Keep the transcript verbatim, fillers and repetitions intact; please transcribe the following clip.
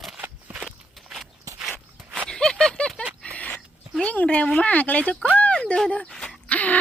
วิ่งเร็วมากเลยทุกคนดูดู